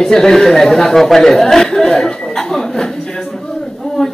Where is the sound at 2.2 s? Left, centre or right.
Centre.